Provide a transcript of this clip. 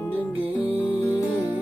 Game.